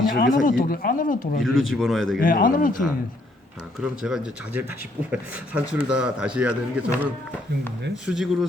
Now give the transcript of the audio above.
안으로 돌아. 일로 집어넣어야 되겠네요. 네, 안으로 그러면 다. 집어넣어요. 아, 그럼 제가 이제 자재를 다시 뽑아야, 산출을 다 다시 해야 되는 게 저는 네. 수직으로.